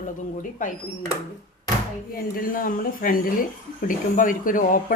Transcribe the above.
ഉള്ളതും കൂടി പൈപ്പിംഗ് കൂടി എൻഡിൽ നിന്ന് നമ്മൾ ഫ്രണ്ടിൽ പിടിക്കുമ്പോൾ അവർക്കൊരു ഓപ്പൺ.